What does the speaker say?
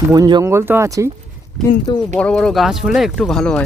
বন জঙ্গল তো আছেই, কিন্তু বড় বড় গাছ হলে একটু ভালো হয়।